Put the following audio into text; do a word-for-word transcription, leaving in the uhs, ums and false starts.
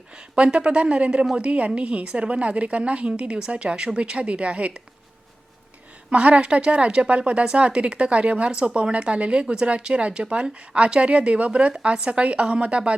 पंतप्रधान नरेंद्र मोदी यांनीही सर्व नागरिकांना हिंदी दिवसाच्या शुभेच्छा दिल्या आहेत. महाराष्ट्राच्या राज्यपालपदाचा अतिरिक्त कार्यभार सोपवण्यात आलेले गुजरातचे राज्यपाल आचार्य देवव्रत आज सकाळी अहमदाबाद.